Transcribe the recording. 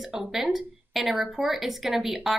Opened, and a report is going to be